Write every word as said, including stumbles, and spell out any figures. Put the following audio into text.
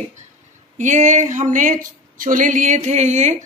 ये हमने छोले लिए थे, ये।